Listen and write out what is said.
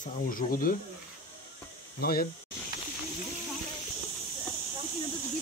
Au jour 2. Non, Yann?